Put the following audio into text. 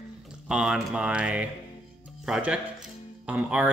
On my project are